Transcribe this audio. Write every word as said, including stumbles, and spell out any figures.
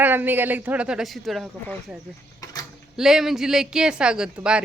रानात निघाले की थोडा थोडा शितोडा हो का पावसाचा. लय म्हणजे लय केस आगत बारीक.